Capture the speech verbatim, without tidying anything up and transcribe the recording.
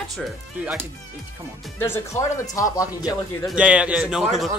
Dude, I can. Come on. There's a card on the top, Lachlan. You can't look either. There's, Yeah, yeah, yeah. No one can look.